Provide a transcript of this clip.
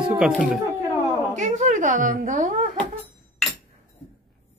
있을 것 같은데. 깽소리도 안 한다.